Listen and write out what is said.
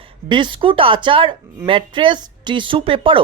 Biscuit, আচার, mattress, tissue পেপারও।